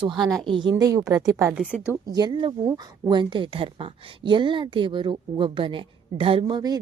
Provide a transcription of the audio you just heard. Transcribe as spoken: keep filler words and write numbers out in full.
ಸುಹಾನ ಈ ಹಿಂದೆಯೂ ಪ್ರತಿಪಾದಿಸಿದ್ದು ಎಲ್ಲವೂ ಒಂದೇ ಧರ್ಮ, ಎಲ್ಲ ದೇವರು ಒಬ್ಬನೇ, ಧರ್ಮವೇ.